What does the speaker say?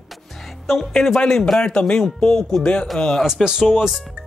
Então ele vai lembrar também um pouco as pessoas.